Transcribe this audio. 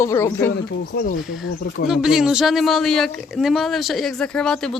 Якби вони повиходили, то було прикольно. Ну блін, уже не мали вже як закривати, бо.